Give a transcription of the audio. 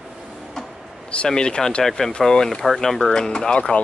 Send me the contact info and the part number and I'll call